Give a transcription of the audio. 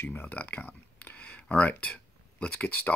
gmail.com. All right, let's get started.